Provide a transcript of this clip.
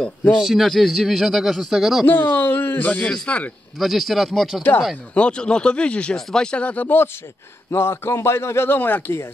No. Ścinacz jest z 96 roku. No, To nie jest stary. 20 lat młodszy od tak. kombajnu. No to widzisz, jest 20 lat młodszy. No a kombajn, no wiadomo jaki jest.